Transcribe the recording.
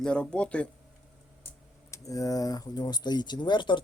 Для роботи. У нього стоїть інвертор.